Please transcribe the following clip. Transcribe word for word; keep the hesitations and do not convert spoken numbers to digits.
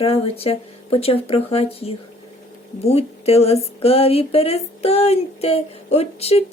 Нравиться, почав прохать їх. Будьте ласкаві, перестаньте, отчепіться.